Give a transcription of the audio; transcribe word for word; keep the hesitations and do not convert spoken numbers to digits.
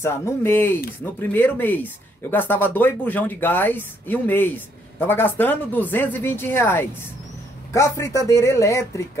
No mês, no primeiro mês, eu gastava dois bujão de gás em um mês. Tava gastando duzentos e vinte reais. Com a fritadeira elétrica,